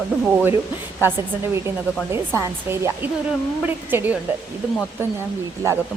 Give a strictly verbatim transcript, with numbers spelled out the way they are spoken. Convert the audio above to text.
കൊണ്ട് പോരും കസിൻസിന്റെ വീട്ടിൽ നിന്നൊക്കെ കൊണ്ട്. സാൻസ്വേരിയ, ഇതൊരു എമ്പടി ചെടിയുണ്ട്. ഇത് മൊത്തം ഞാൻ വീട്ടിലകത്ത്.